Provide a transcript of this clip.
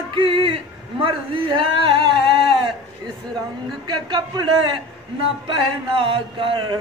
की मर्जी है, इस रंग के कपड़े न पहना कर।